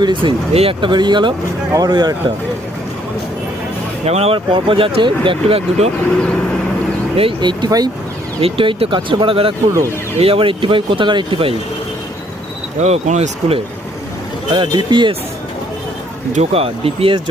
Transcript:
বেরিয়েছে, এই একটা বেরিয়ে গেল, আবার ওই আরেকটা। এখন আবার পরপর যাচ্ছে back to back দুটো। এই 85, 85 তো কাঁচরাপাড়া ব্যারাকপুর রোড। এই আবার 85, কোথাকার 85? ও কোনো স্কুলে। আচ্ছা, ডিপিএস জোকা, ডিপিএস।